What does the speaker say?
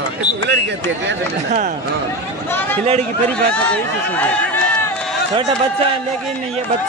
इसको खिलाड़ी कहते हैं। हाँ। खिलाड़ी की परिभाषा कोई किसी। छोटा बच्चा है लेकिन ये बच्चा।